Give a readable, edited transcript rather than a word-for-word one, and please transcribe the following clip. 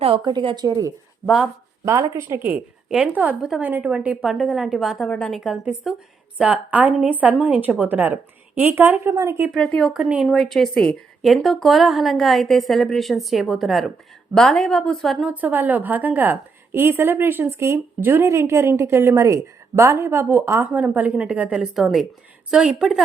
ఒక్కటిగా చేరి బాలకృష్ణకి ఎంతో అద్భుతమైనటువంటి పండుగ లాంటి వాతావరణాన్ని కల్పిస్తూ ఆయనని సన్మానించబోతున్నారు. ఈ కార్యక్రమానికి ప్రతి ఒక్కరిని ఇన్వైట్ చేసి ఎంతో కోలాహలంగా అయితే సెలబ్రేషన్స్ చేయబోతున్నారు. బాలయ్య బాబు స్వర్ణోత్సవాల్లో భాగంగా ఈ సెలబ్రేషన్స్ కి జూనియర్ ఎన్టీఆర్ ఇంటికి వెళ్లి మరి బాలయ్య బాబు ఆహ్వానం పలికినట్టుగా తెలుస్తోంది. సో ఇప్పటి